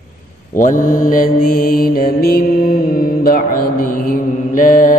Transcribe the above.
والذين من بعدهم لا.